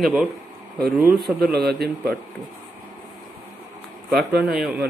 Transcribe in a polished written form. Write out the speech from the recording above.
About rules of the logarithm part 2. Part 1 I am.